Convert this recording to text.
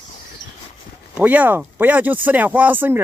不要不要，就吃点花生米。